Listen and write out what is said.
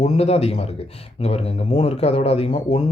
1 தான் அதிகமாக இருக்குது. இங்கே பாருங்கள், இங்கே 3 இருக்குது, அதோட அதிகமாக 1.